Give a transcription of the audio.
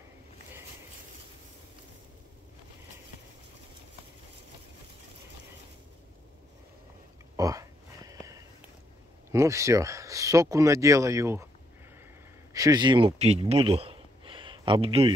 О. Ну все, соку наделаю. Всю зиму пить буду. Обдую.